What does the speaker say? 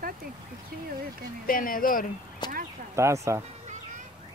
Cuchillo, tenedor. Taza.